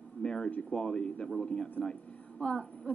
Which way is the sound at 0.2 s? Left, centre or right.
Centre.